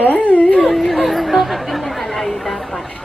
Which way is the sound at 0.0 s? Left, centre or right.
Left.